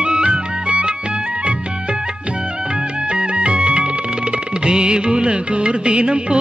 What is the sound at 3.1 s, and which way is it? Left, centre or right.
Music, right.